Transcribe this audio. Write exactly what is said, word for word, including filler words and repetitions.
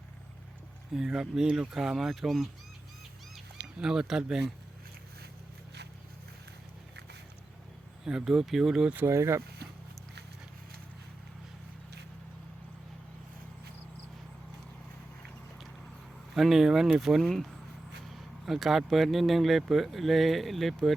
นี่ครับมีลูกค้ามาชม แล้วก็ตัดแบ่ง ครับดูผิวดูสวยครับ วันนี้วันนี้ฝน อากาศเปิดนิดนึงเลยเปิดเลยเลยเปิด